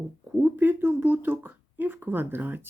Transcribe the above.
У кубі добуток і в квадраті.